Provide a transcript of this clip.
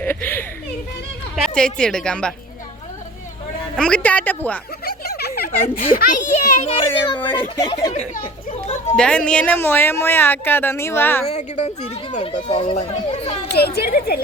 ചേച്ചി എടുക്കാം, ബാ. നമുക്ക് ടാറ്റ പോവാം. ഡാ, നീ എന്നെ മോയ മോയ ആക്കാതെ നീ വാ. ചിരിക്കുന്നുണ്ടോ കൊള്ളൻ. ചേച്ചി.